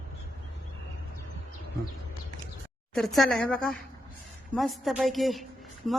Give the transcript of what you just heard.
तर चला, हे बघा, मस्तपैकी.